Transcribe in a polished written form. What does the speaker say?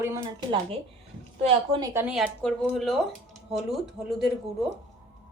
পরিমাণ আর কি লাগে। তো এখন এখানে অ্যাড করব হলো হলুদের গুঁড়ো।